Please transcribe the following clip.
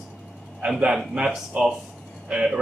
And then maps of